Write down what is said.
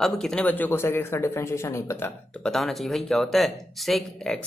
अब कितने बच्चों को सेक एक्स का डिफरेंशिएशन नहीं पता, तो पता होना चाहिए भाई क्या होता है, सेक एक्स।